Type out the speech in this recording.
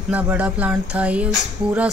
इतना बड़ा प्लांट था ये, पूरा।